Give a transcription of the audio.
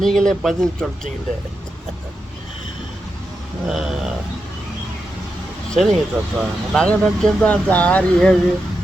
நீங்களே பதில் சொல்லிட்டீங்களே. சரிங்க தாத்தா, நாங்கள் நினச்சிருந்தா அந்த 6 7.